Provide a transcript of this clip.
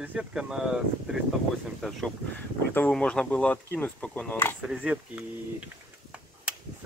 Розетка на 380, чтобы пультовую можно было откинуть спокойно с розетки и с